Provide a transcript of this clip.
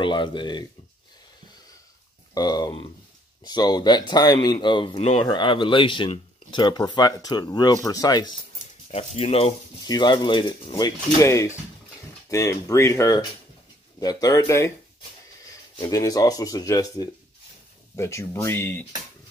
Fertilize the egg. So that timing of knowing her ovulation to real precise, after you know she's ovulated, wait 2 days, then breed her that third day. And then it's also suggested that you breed.